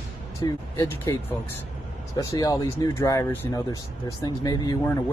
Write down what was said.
to educate folks, especially all these new drivers. You know, there's things maybe you weren't aware.